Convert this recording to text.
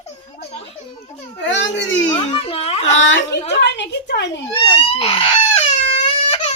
কিচ্ছু হয়নি, কিচ্ছু হয়নি।